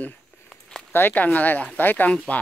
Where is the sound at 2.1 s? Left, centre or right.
Left.